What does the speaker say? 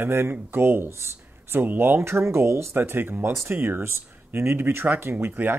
And then goals. So long-term goals that take months to years, you need to be tracking weekly